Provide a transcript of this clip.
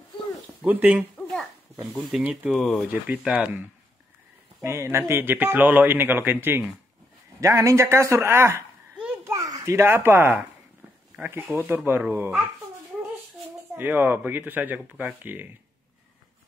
Gunting? Enggak. Bukan gunting itu, jepitan. Nih nanti jepit lolo ini kalau kencing. Jangan injak kasur ah. Tidak. Tidak apa. Kaki kotor baru. Yo, begitu saja ke kaki.